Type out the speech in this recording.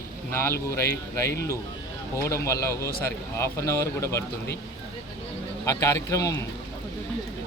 4 రైళ్లు పోవడం వల్ల ఒక్కోసారి half an hour కూడా పడుతుంది. ఆ కార్యక్రమం.